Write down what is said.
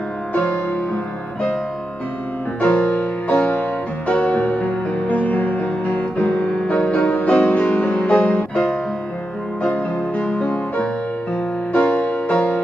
(no speech)